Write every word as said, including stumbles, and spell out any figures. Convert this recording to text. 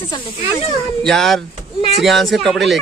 यार श्रेयांश के कपड़े ले।